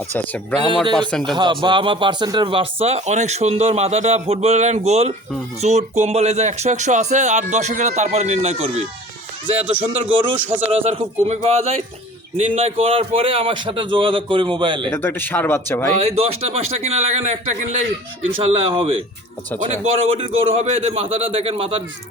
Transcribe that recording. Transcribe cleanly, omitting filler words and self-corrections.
আচ্ছা আচ্ছা, ব্রাহ্মার পার্সেন্টেজ। হ্যাঁ, ব্রাহ্মা পার্সেন্টের বাচ্চা, অনেক সুন্দর মাথাটা, ফুটবল লাইন গোল, চুট কম্বল, এই যে 100 100 আছে। আর দর্শকেরা তারপরে নির্ণয় করবি যে এত সুন্দর গরু সচরাচর খুব কমে পাওয়া যায়। নির্ণয় করার পরে আমার সাথে যোগাযোগ করি মোবাইলে। এটা তো একটা ষাঁড় বাচ্চা ভাই। হ্যাঁ, এই 10টা 5টা কিনা লাগে না, একটা কিনলেই ইনশাল্লাহ হবে। আচ্ছা। অনেক বড় বডির গরু হবে। এদের মাথাটা দেখেন, মাথার।